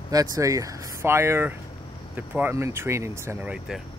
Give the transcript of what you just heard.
That's a fire department training center right there.